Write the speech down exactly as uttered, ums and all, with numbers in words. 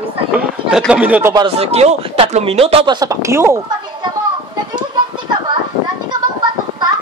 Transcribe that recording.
Tatlong minuto para sa Q, tatlong minuto para sa Q. Pamilya mo, naghihiganti ka ba? Dati ka bang batuta?